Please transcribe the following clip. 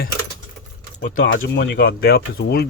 어떤 아주머니가 내 앞에서.